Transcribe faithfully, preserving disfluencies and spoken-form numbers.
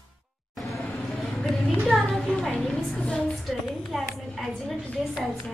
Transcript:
Good evening to all of you. My name is Kuzan, studying class nine. As you know, today's science.